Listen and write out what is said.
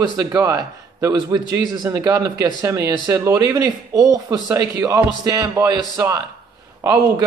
Was the guy that was with Jesus in the Garden of Gethsemane and said, Lord, even if all forsake you, I will stand by your side. I will go.